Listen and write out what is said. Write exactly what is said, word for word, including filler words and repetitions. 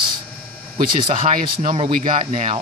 which is the highest number we got now.